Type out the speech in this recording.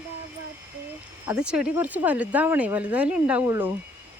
അത് ചെടി കുറച്ച് വലുതാവണേ, വലുതായാലേ ഉണ്ടാവുള്ളൂ.